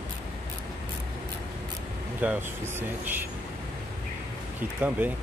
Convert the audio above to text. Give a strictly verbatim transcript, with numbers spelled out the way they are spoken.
Já é o suficiente. Aqui também.